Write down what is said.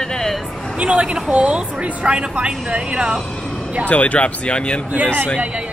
It is. You know, like in Holes where he's trying to find the, you know. Yeah. Until he drops the onion in his thing.